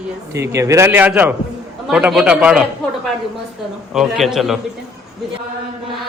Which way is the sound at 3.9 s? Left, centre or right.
Centre.